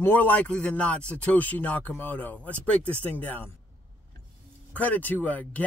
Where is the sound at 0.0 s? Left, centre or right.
Left.